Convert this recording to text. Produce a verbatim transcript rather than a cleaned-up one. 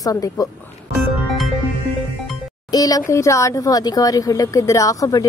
சந்திப்பு. இலங்கை ராணுவ அதிகாரிகளுக்கு எதிராக.